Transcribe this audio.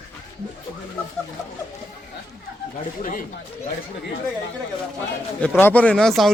हे प्रॉपर आहे ना? सावली.